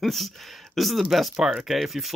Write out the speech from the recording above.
This is the best part, okay? If you